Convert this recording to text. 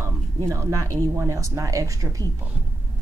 You know, not anyone else, not extra people.